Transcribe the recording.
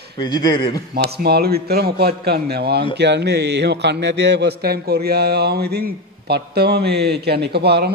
Vegetarian. මස් මාළු විතර මොකවත් කන්නේ නෑ. මං කියන්නේ එහෙම කන්නේ නැති අය ෆස්ට් ටයිම් කොරියාවේ ආවම ඉතින් පට්ටම මේ කියන්නේ එකපාරම.